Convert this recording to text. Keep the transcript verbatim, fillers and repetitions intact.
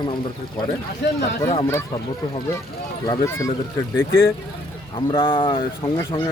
আমাদেরকে করে। তারপরে আমরা সর্বতোভাবে ক্লাবের ছেলেদেরকে ডেকে আমরা সঙ্গে সঙ্গে।